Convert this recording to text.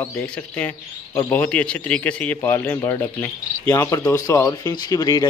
आप देख सकते हैं और बहुत ही अच्छे तरीके से ये पाल रहे हैं बर्ड अपने। यहाँ पर दोस्तों आउल फिंच की ब्रीड है।